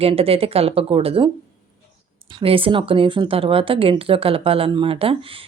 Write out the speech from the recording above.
గంటతో అయితే కలపకూడదు. వేసిన ఒక్క నిమిషం తర్వాత గెంటుతో కలపాలన్నమాట.